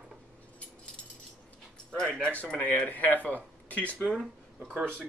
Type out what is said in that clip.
Alright, next I'm going to add half a teaspoon of Corsa